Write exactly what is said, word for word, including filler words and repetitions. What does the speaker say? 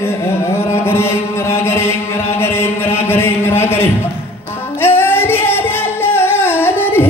ራገሬ ራገሬ ራገሬ ራገሬ ራገሬ እንሄዳለን።